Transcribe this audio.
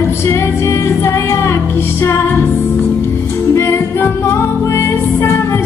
Przecież za jakiś czas będą mogły same.